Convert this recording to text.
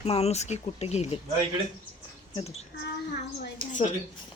माणूस की कुठे गेले? इकडे. हे धर. हा, होय. चल.